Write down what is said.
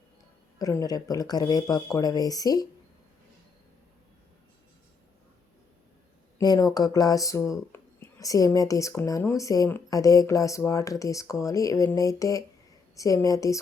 2 రెబ్బలు కరివేపాకు కూడా వేసి నేను ఒక గ్లాసు సేమియా తీసుకున్నాను. సేమ్ అదే గ్లాసు వాటర్ తీసుకోవాలి. ఎన్నైతే సేమియా.